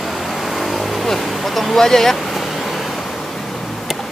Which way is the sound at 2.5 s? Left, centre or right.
Centre.